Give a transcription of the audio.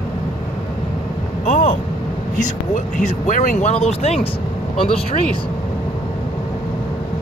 Oh, he's wearing one of those things on those trees.